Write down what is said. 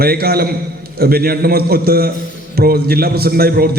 കുറേ കാലം ബെന്നിയേട്ടനുമൊത്ത് ജില്ലാ പ്രസിഡന്റായി.